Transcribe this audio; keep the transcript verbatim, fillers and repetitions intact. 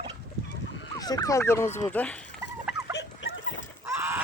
İşte kazlarımız burada.